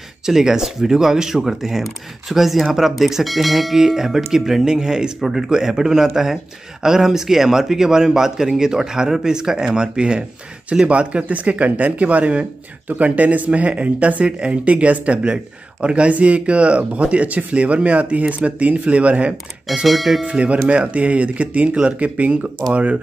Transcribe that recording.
चलिए guys, video को आगे शुरू करते हैं। सो गाइस, यहाँ पर आप देख सकते हैं कि एबट की ब्रांडिंग है, इस प्रोडक्ट को एबट बनाता है। अगर हम इसकी MRP के बारे में बात करेंगे तो 18 रुपये इसका MRP है। चलिए बात करते हैं इसके कंटेंट के बारे में। तो कंटेंट इसमें है antacid anti gas tablet. और गाइस, ये एक बहुत ही अच्छे फ्लेवर में आती है। इसमें 3 फ्लेवर हैं, एसोर्टेड फ्लेवर में आती है। ये देखिए 3 कलर के, पिंक और